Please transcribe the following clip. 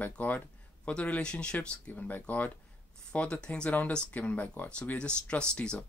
By God, for the relationships given by God, for the things around us given by God. So we are just trustees of.